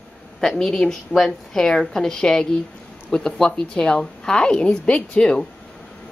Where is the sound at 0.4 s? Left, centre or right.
Centre.